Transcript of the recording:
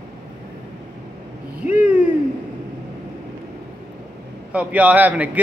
Yeah. Hope y'all having a